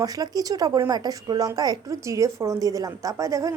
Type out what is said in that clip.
মশলা কিছুটা পরিমাণ একটা শুকনো লঙ্কা, একটু জিরে ফোড়ন দিয়ে দিলাম। তারপরে দেখো।